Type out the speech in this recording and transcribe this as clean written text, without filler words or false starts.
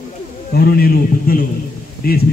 గౌరవనీయులు పెద్దలు డిఎస్పీ.